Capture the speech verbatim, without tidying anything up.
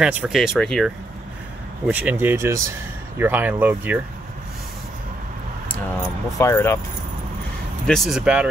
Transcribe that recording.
Transfer case right here, which engages your high and low gear. Um, we'll fire it up. This is a battery.